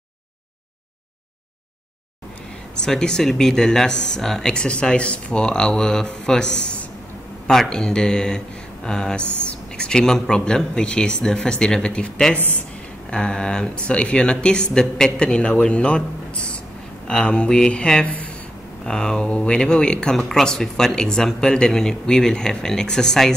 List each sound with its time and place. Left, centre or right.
2.8 s a man's voice: centre
18.9 s speech: centre